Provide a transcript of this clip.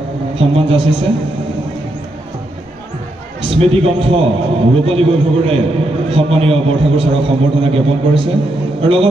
সন্মান যাচিছে। স্মৃতিগ্ৰন্থ ৰূপালী বৈভৱেৰে সন্মানীয় বৰঠাকুৰ ছাৰক সম্বৰ্ধনা জ্ঞাপন কৰিছে আৰু লগত।